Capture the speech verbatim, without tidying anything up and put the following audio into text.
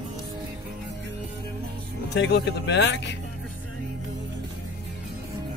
Take a look at the back.